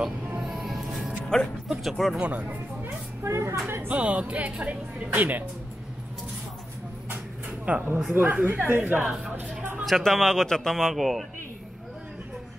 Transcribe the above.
あれ、トピちゃんこれは飲まないの？これああ、オッケー。いいね。あ、すごい、売ってんじゃん。茶卵、茶卵。